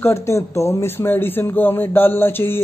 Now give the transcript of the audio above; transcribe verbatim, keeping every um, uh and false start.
करते हैं तो हम इस मेडिसिन को हमें डालना चाहिए।